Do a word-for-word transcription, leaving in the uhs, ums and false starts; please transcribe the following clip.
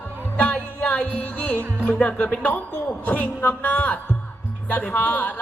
ใจใหญ่ยิ่ง ไม่น่าเกิดเป็นน้องกู ชิงอำนาจ จะฆ่า